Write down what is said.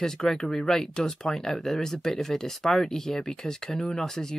Because Gregory Wright does point out there is a bit of a disparity here, because Cernunnos is